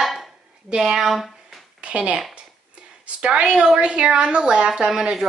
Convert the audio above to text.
Up, down, connect. Starting over here on the left, I'm going to draw.